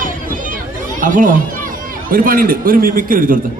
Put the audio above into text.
Apollo ഒരു പണിയുണ്ട്, ഒരു മിമിക്രി എടുത്തു കൊടുത്ത.